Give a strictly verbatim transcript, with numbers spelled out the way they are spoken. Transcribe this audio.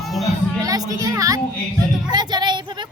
প্লাস্টিকের হাত। তো তোমরা যারা এইভাবে।